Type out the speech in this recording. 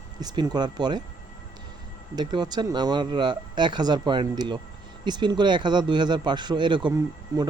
Spin করার পরে দেখতে পাচ্ছেন আমার 1000 পয়েন্ট দিল। স্পিন করে 1000, 2500 এরকম।